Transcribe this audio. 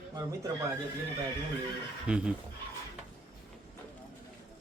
મારો મિત્ર પાસે છે, એની પાસે હું લેવું. હમ હમ.